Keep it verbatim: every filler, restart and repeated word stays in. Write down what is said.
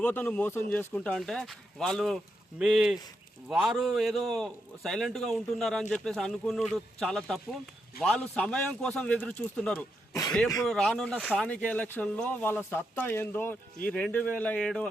యువతను మోసం చేసుకుంటా అంటే వాళ్ళు మీ వారు ఏదో సైలెంట్గా ఉంటున్నారు అని చెప్పేసి అనుకున్నాడు చాలా తప్పు. వాళ్ళు సమయం కోసం ఎదురు చూస్తున్నారు. రేపు రానున్న స్థానిక ఎలక్షన్లో వాళ్ళ సత్తా ఏందో ఈ రెండు వేల ఏడు.